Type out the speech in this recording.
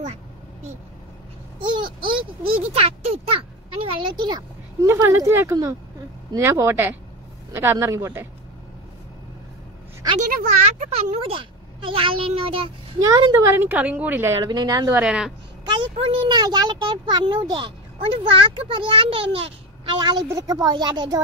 ഈ രീതി ചത്തിട്ടോ അനി വെള്ളത്തിലോ. എന്നെ വെള്ളത്തിലാക്കുന്നോ? ഞാൻ പോട്ടെ, കടന്നിറങ്ങി പോട്ടെ. അതിന് വാക്ക് പറഞ്ഞൂടെ അയാളെന്നോട്? ഞാനെന്ത് പറയാൻ, എനിക്ക് അറിയും കൂടില്ല അയാള്. പിന്നെ ഞാൻ എന്ത് പറയാനാ? കൈക്കുണ്ണിന് അയാളൊക്കെ പറഞ്ഞൂടെ? ഒരു വാക്ക് പറയാണ്ട് തന്നെ അയാൾ ഇവിടേക്ക് പോയാതെ.